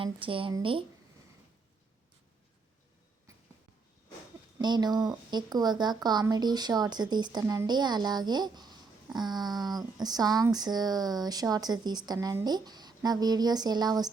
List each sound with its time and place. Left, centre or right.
0.0 s speech: right
4.5 s speech: centre